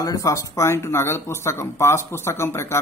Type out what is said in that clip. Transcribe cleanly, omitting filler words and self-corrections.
Already first point నగదు పుస్తకం, pass పుస్తకం ప్రకారం.